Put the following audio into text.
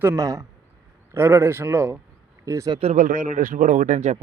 Railway స్టేషన్లో ఈ Sattenapalli railway station కూడా ఒకటని చెప్ప.